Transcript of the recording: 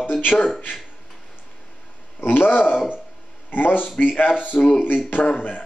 The church. Love must be absolutely paramount.